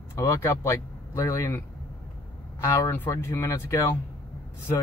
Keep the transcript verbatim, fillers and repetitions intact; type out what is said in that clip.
I woke up like literally an hour and forty-two minutes ago. So.